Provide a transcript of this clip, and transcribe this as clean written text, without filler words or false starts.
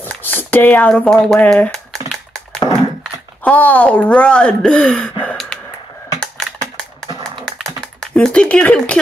Stay out of our way. Oh, run! You think you can kill